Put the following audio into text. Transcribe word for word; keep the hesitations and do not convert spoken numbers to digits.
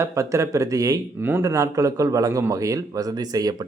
பத்திரப்பிரதியை மூன்று நாட்களுக்குள் வழங்கும் வகையில் வசதி செய்யப்பட்டு.